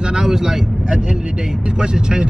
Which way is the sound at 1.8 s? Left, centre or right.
Right.